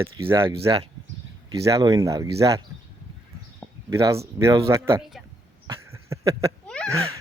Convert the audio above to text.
Evet, güzel güzel. Güzel oyunlar, güzel. Biraz biraz uzaktan.